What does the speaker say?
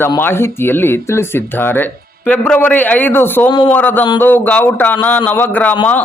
ಮಾಹಿತಿಯಲ್ಲಿ ತಿಳಿಸಿದ್ದಾರೆ. ಫೆಬ್ರವರಿ 5 ಸೋಮವಾರದಂದು ಗಾವುಟಾನ, ನವಗ್ರಾಮ,